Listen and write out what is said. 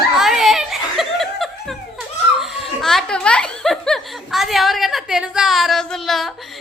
అది ఎవరికైనా తెలుసా ఆ రోజుల్లో?